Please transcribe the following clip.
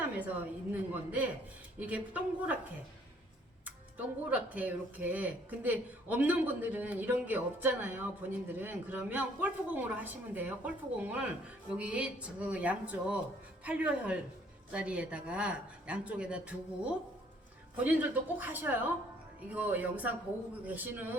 에서 있는 건데 이게 동그랗게 동그랗게 이렇게. 근데 없는 분들은 이런 게 없잖아요, 본인들은. 그러면 골프공으로 하시면 돼요. 골프공을 여기 그 양쪽 팔료혈 자리에다가 양쪽에다 두고 본인들도 꼭 하셔요. 이거 영상 보고 계시는.